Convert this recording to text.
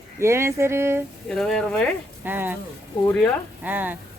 ఏం వేశారు? 20-20 యూరియా.